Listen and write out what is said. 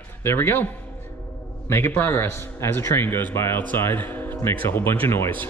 There we go. Making progress as a train goes by outside. Makes a whole bunch of noise.